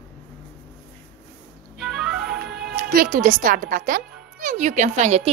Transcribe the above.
Click to the start button and you can find the